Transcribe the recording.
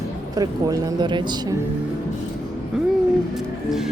Прикольно, до речі.